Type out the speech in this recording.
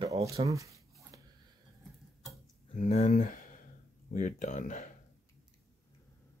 To Altum. And then we are done.